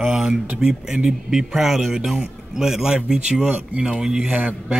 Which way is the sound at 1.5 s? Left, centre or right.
Centre.